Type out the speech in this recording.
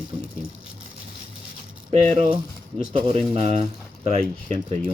Itong itim. Pero gusto ko rin ma-try syempre yung